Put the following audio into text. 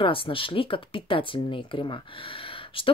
Прекрасно шли как питательные крема. Что